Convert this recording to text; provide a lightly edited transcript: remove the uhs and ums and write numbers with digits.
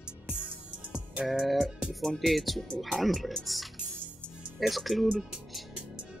Ifont yethu u-100, exclude.